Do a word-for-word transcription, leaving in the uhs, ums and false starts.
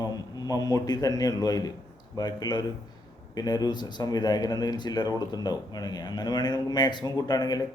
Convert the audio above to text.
മമ്മൂട്ടി തന്നെയുള്ളൂ അതിൽ. ബാക്കിയുള്ളവർ പിന്നെ ഒരു സംവിധായകൻ എന്തെങ്കിലും ചില്ലറ കൊടുത്തിട്ടുണ്ടാവും വേണമെങ്കിൽ. അങ്ങനെ വേണമെങ്കിൽ നമുക്ക് മാക്സിമം കൂട്ടുകയാണെങ്കിൽ.